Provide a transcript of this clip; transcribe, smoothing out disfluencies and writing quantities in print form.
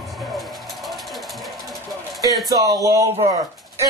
It's all over.